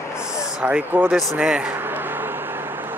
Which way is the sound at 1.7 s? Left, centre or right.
Right.